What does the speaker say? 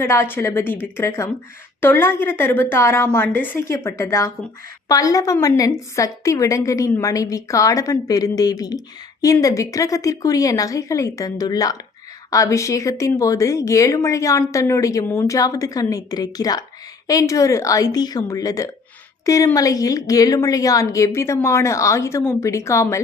வெங்கடாச்சலபதி விக்கிரகம் 966ஆம் ஆண்டு செய்யப்பட்டதாகும். பல்லவ மன்னன் சக்தி விடங்கனின் மனைவி காடவன் பெருந்தேவி இந்த விக்கிரகத்திற்குரிய நகைகளை தந்துள்ளார். அபிஷேகத்தின் போது ஏழுமலையான் தன்னுடைய மூன்றாவது கண்ணை திறக்கிறார் என்றொரு ஐதீகம் உள்ளது. திருமலையில் ஏழுமலையான் எவ்விதமான ஆயுதமும் பிடிக்காமல்